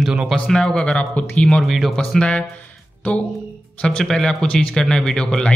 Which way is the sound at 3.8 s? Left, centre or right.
Centre.